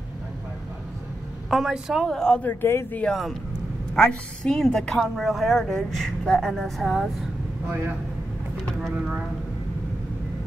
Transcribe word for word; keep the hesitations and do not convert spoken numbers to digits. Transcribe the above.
Nine five five six. Um, I saw the other day the, um, I've seen the Conrail Heritage that N S has. Oh yeah, he's been running around.